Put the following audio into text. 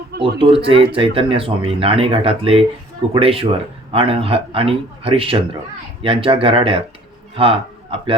ओतूरचे चैतन्यस्वामी, नाणेघाटातले कुकडेश्वर आणि हरिश्चंद्र यांच्या गराड्यात हा आपल्या.